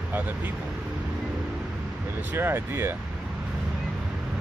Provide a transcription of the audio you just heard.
Other people. If it's your idea,